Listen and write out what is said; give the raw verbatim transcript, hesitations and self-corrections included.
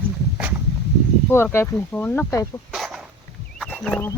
પોર કાપી નાખ્યું, ન કાપ્યું.